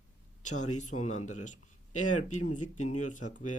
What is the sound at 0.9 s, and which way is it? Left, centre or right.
Speech, left.